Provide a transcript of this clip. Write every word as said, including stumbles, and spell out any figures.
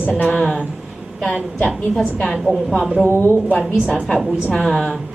ศนา การจัดนิทรรศการองค์ความรู้วันวิสาขบูชา